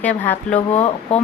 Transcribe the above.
ভাত ল'ব অকণমান।